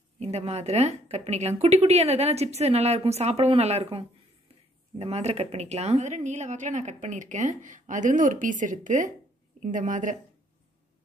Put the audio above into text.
இந்த மாதிரி கட் பண்ணிக்கலாம். குட்டி குட்டியாக இருந்தால் தானே சிப்ஸு நல்லாயிருக்கும், சாப்பிடவும் நல்லாயிருக்கும். இந்த மாதிரி கட் பண்ணிக்கலாம். மாதிரி நீல வாக்கில் நான் கட் பண்ணியிருக்கேன். அதுலேருந்து ஒரு பீஸ் எடுத்து இந்த மாதிரி.